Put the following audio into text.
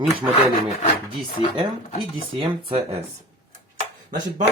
Між моделями DCM і DCM CS. Значить,